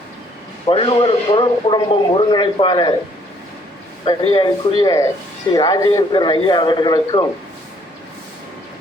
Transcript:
வள்ளுவர் குரல் குடும்பம் ஒருங்கிணைப்பாளர் மரியாதைக்குரிய ஸ்ரீ ராஜேந்திரன் ஐயா அவர்களுக்கும்.